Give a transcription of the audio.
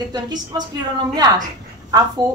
Αρχιτεκτονικής μας κληρονομιάς, αφού